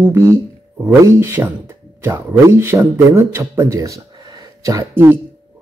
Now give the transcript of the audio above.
Be rationed. 자, rationed는 첫 번째에서. 자, 이